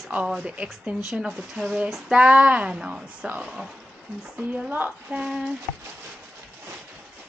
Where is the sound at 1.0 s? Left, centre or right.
Centre.